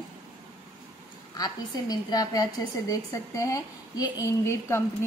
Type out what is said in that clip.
आप इसे मिंत्रा पे अच्छे से देख सकते हैं। ये इनवीव कंपनी।